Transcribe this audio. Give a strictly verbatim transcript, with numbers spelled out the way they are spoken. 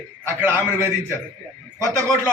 అక్కడ ఆమెను వేధించారు. కొత్తకోటలో.